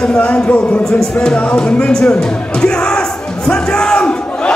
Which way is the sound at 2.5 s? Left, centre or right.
Centre.